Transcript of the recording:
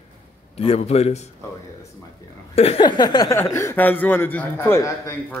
Do you ever play this? Oh yeah, this is my piano. I just wondered, did you play? That thing for